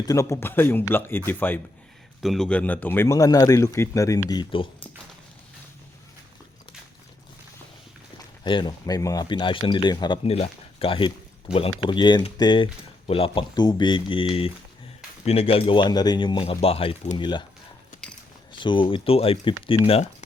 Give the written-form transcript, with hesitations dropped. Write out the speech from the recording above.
Ito na po pala yung Block 85. Itong lugar na to. May mga na-relocate na rin dito. Ayan o, may mga pinayos na nila yung harap nila. Kahit walang kuryente, wala pang tubig, eh, pinagagawa na rin yung mga bahay po nila. So ito ay 15 na.